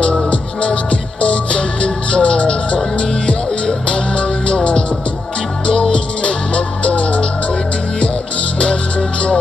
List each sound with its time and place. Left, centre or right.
0.3 s music: left
5.7 s music: left